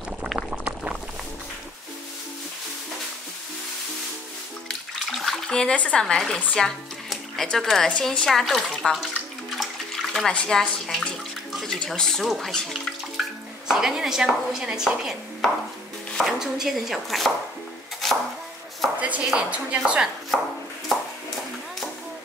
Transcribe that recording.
今天在市场买了点虾，来做个鲜虾豆腐包。先把虾洗干净，这几条15块钱。洗干净的香菇先来切片，洋葱切成小块，再切一点葱姜蒜。